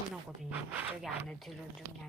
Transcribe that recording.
나거든요. 저기 안에 들은 종량.